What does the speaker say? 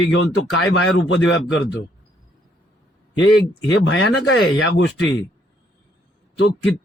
घेऊन तो काय बाहेर उपद्व्याप करतो, हे भयानक आहे. ह्या गोष्टी तो.